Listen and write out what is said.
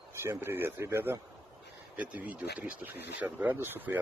Всем привет, ребята! Это видео 360 градусов, и